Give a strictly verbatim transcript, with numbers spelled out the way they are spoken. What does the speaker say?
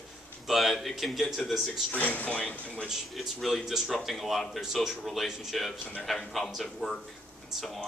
But it can get to this extreme point in which it's really disrupting a lot of their social relationships and they're having problems at work and so on.